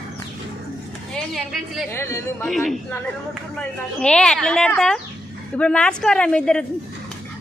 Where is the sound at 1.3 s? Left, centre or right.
Centre.